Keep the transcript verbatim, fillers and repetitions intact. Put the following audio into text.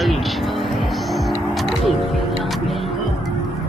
Choice.